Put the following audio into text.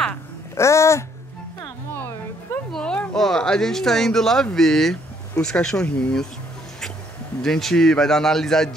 É. Amor, por favor. Ó, a gente tá indo lá ver os cachorrinhos. A gente vai dar uma analisadinha.